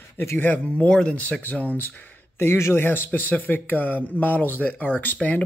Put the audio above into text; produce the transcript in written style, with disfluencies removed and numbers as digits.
If you have more than 6 zones, they usually have specific models that are expandable.